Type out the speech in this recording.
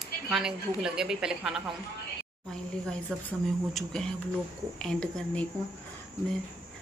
खाने की भूख लग गई भाई, पहले खाना खाऊं। फाइनली गाइस अब समय हो चुका है व्लॉग को एंड करने को। मैं।